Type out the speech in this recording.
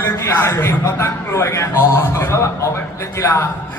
เล่นกีฬาอยู่ เขาตั้งกลวยไง อ๋อ เดี๋ยวเขาแบบออกไปเล่นกีฬา